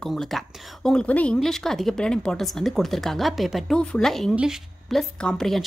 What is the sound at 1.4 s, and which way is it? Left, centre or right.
Speech, centre.